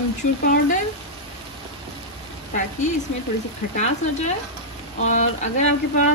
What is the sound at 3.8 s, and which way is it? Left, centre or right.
A woman's voice, centre.